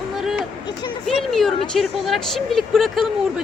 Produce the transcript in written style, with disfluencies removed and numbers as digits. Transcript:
Onları İçinde bilmiyorum içerik olarak. Şimdilik bırakalım Uğur.